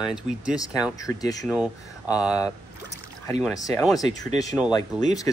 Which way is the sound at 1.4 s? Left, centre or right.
Centre.